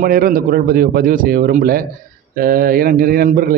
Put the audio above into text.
ரொம்ப நேரம் இந்த குரல் பதிவை பதிவு செய்ய விரும்பலை. ஏன்னா நிறைய நண்பர்கள்.